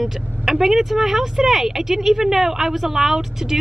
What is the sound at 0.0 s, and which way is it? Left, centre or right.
A woman's voice, centre.